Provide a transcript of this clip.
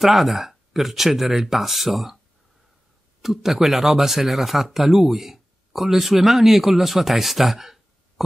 Strada per cedere il passo. Tutta quella roba se l'era fatta lui, con le sue mani e con la sua testa.